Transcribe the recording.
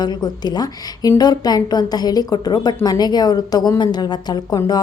ಗೊತ್ತಿಲ್ಲ. Indoor plant ಅಂತ ಹೇಳಿ ಕೊಟ್ಟರು. ಬಟ್ ಮನೆಗೆ ಅವರು ತೊಗೊಂಬಂದ್ರಲ್ವ ತಳ್ಕೊಂಡು.